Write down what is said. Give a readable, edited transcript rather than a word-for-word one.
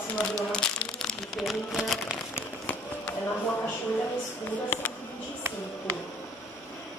Próxima Vila Martins, de Penha, é na Rua Cachoeira Escura, 125.